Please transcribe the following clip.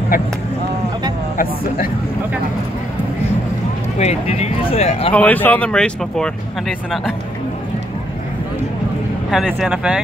Okay. Okay. Wait, did you just say? Oh, I saw them race before. Hyundai Santa Fe?